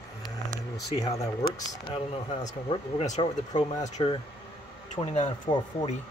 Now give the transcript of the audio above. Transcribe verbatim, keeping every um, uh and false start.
Uh, we'll see how that works. I don't know how it's gonna work, but we're gonna start with the ProMaster twenty-nine four forty.